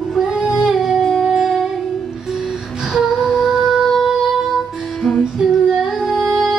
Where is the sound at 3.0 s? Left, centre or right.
Centre.